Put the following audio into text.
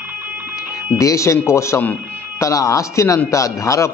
దేశం కోసం తన ఆస్తినంతా ధార.